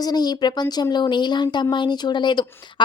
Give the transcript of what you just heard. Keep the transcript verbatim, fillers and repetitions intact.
ఈ ప్రపంచంలో నీలాంటి అమ్మాయిని చూడలేదు.